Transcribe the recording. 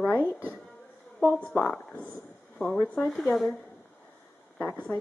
Right, waltz box. Forward side together, back side.